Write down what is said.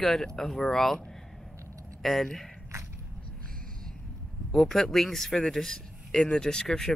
Good overall, and we'll put links for the in the description.